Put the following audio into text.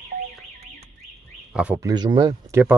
Αφοπλίζουμε και πάμε.